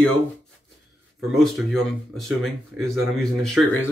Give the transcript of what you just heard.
For most of you, I'm assuming, is that I'm using a straight razor.